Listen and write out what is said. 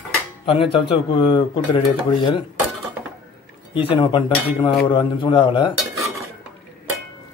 பாருங்கள், சவ் சவ் கூட்டு ரெடி ஆச்சு. பொரியல் ஈஸியாக நம்ம பண்ணிட்டோம். சீக்கிரமாக ஒரு 5 நிமிஷம் கூட ஆகலை.